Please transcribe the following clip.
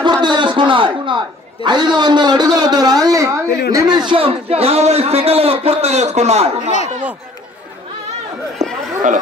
పూర్తి చేసుకున్నాయి. 500 అడుగుల దూరాన్ని నిమిషం 50 సెకండ్లలో పూర్తి చేసుకున్నాయి.